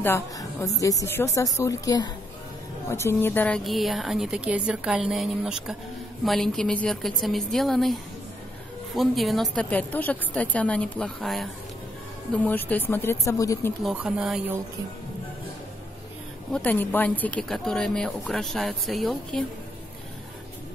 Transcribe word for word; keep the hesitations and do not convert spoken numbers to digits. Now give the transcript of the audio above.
Да, вот здесь еще сосульки. Очень недорогие. Они такие зеркальные, немножко маленькими зеркальцами сделаны. Фунт девяносто пять. Тоже, кстати, она неплохая. Думаю, что и смотреться будет неплохо на елке. Вот они, бантики, которыми украшаются елки.